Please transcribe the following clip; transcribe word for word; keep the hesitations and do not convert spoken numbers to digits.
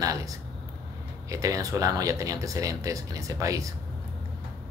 Este venezolano ya tenía antecedentes en ese país.